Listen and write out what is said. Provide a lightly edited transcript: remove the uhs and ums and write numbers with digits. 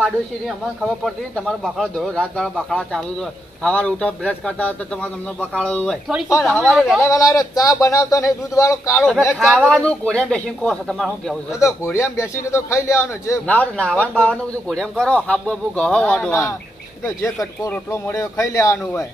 પાડોશીની અમને ખબર પડતી નહીં, તમારો બખાડો દરરોજ રાત દાડો બખાડા ચાલુ જ હોય. સવારે ઉઠો, બ્રશ કરતા હોય તો તમારો તમને બખાડો હોય. થોડી પણ હવારે વહેલા વહેલા અરે ચા બનાવતો નહીં, દૂધ વાળો કાળો તમે મેચ ચા ખાવાનું ઘોડિયામાં બેસીને ખો છો, તમારે શું કહેવું છે? તો ઘોડિયામાં બેસીને તો ખાઈ લેવાનો છે. ના, નાવાનું બાવાનું બધું ઘોડિયામાં કરો, હાબુ બાબુ ગહો વાડવાનું. એ તો જે કટકો રોટલો મળે એ ખાઈ લેવાનું હોય.